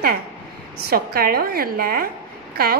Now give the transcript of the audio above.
ସକାଳ ହେଲା। କାଉ।